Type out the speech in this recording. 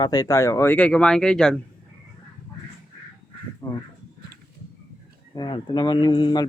Patay tayo. O, ikay, kumain kayo dyan. Oh. Ayan, ito naman yung.